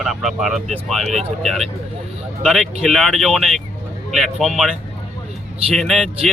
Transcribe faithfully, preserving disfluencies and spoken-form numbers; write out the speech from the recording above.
આપણા ભારત દેશમાં આવી રહી છે, ત્યારે દરેક ખેલાડીઓને એક પ્લેટફોર્મ મળે, જેને જે.